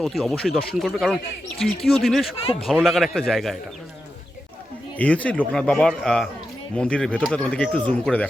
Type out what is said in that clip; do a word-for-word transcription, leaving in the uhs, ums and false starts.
অতি অবশ্যই দর্শন করবে, কারণ তৃতীয় দিনে খুব ভালো লাগার একটা জায়গা এটা। এই হচ্ছে লোকনাথ বাবার মন্দিরের ভেতরটা, তোমাদেরকে একটু জুম করে দেখা।